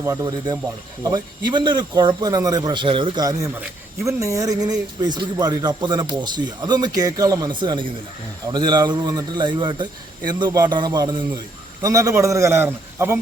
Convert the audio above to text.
പാട്ട് പാടി ഇദ്ദേഹം പാടും. അപ്പൊ ഇവന്റെ ഒരു കുഴപ്പം എന്നാന്നറിയാം പ്രേക്ഷകരെ, ഒരു കാര്യം ഞാൻ പറയാം. ഇവൻ നേരെ ഇങ്ങനെ ഫേസ്ബുക്കിൽ പാടിയിട്ട് അപ്പം തന്നെ പോസ്റ്റ് ചെയ്യുക, അതൊന്നും കേൾക്കാനുള്ള മനസ്സ് കാണിക്കുന്നില്ല. അവിടെ ചില ആളുകൾ വന്നിട്ട് ലൈവായിട്ട് എന്ത് പാട്ടാണ് പാടുന്നതെന്ന് പറയും. നന്നായിട്ട് പാടുന്നൊരു കലാകാരന്. അപ്പം.